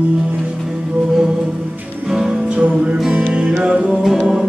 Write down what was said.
있는 것 조금이라도.